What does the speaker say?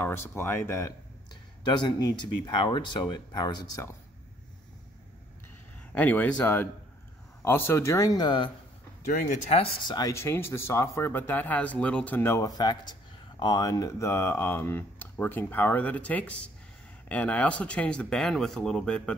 Power supply that doesn't need to be powered, so it powers itself. Anyways, also during the tests, I changed the software, but that has little to no effect on the working power that it takes. And I also changed the bandwidth a little bit, but